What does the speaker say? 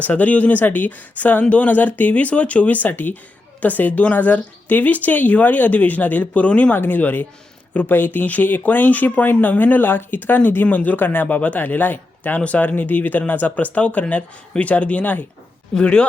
सदर योजनेसाठी सन 2023 व 24साठी तसेच 2023चे हिवाळी अधिवेशनातील पुरवणी मागणीद्वारे रुपये 379.99 लाख इतका निधी मंजूर करण्याबाबत आलेला आहे. त्यानुसार निधी वितरणाचा प्रस्ताव करण्यात विचाराधीन आहे. व्हिडिओ.